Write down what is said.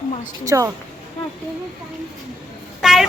চ। তাই।